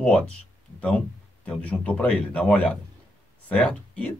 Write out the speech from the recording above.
Watts. Então, tem um disjuntor para ele, dá uma olhada, certo? E